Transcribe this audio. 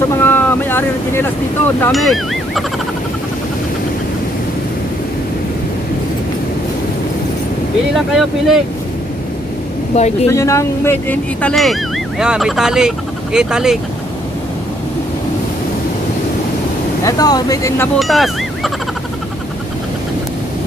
Sa mga may-ari ng tsinelas dito, ang dami. Pili lang kayo, pili. Bargain. Gusto nyo ng made in Italy. Ayan, may tali. Italy. Ito, made in Navotas.